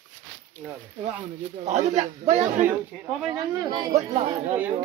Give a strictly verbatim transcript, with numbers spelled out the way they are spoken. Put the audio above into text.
हजुर। तपाईँ जान्नु।